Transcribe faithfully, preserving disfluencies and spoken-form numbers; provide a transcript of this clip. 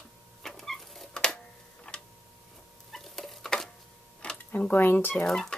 I'm going to